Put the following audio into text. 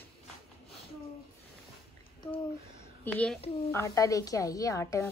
ये आटा लेके आई है, आटे में।